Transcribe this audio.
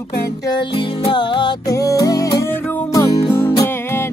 පැටලිලා තේරුමක් නෑ.